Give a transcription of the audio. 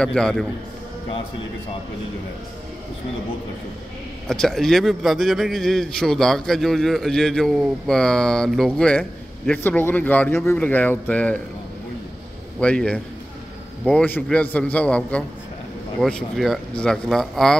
आप जा रहे हो। 4 से लेकर 7 बजे जो है उसमें तो बहुत रश होता है। अच्छा, ये भी बताते चलें कि ये शोहदा का जो ये जो लोगो है, ये अक्सर लोगों ने गाड़ियों पे भी लगाया होता है। वही है। बहुत शुक्रिया समी साहब आपका, बहुत शुक्रिया, जज़ाकल्लाह। आप।